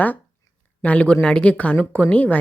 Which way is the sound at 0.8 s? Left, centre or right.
Left.